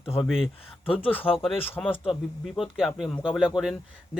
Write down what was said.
হবে। ধৈর্য সহকারে সমস্ত বিপদকে আপনি মোকাবিলা করেন।